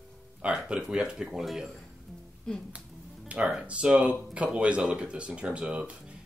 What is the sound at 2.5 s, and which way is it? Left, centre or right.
Speech, centre.